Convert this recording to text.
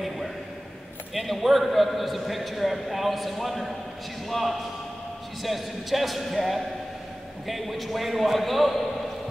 Anywhere. In the workbook, there's a picture of Alice in Wonderland. She's lost. She says to the Cheshire Cat, okay, which way do I go?